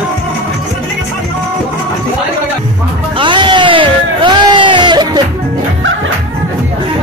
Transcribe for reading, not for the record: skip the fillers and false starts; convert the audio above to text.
आए।